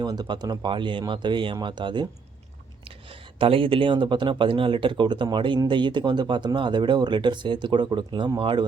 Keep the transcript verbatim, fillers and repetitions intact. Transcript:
வந்து பார்த்தோம்னா பால் ஏமாற்றவே ஏமாற்றாது. தலை இதுலேயே வந்து பார்த்தோன்னா பதினாலு லிட்டர் கொடுத்த மாடு இந்த ஈத்துக்கு வந்து பார்த்தோம்னா அதை விட ஒரு லிட்டர் சேர்த்து கூட கொடுக்கலாம் மாடு.